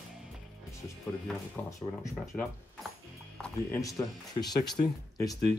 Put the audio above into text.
Let's just put it here on the car so we don't scratch it up. The Insta360 HD